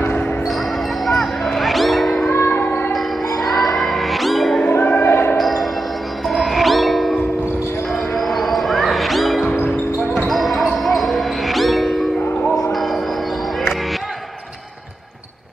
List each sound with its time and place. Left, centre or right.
1.0 s music: centre
2.2 s music: left
2.9 s music: centre
4.6 s music: left
5.0 s basketball bounce: left
5.4 s chime: centre
6.2 s music: centre
10.2 s basketball bounce: centre
12.7 s a sound: centre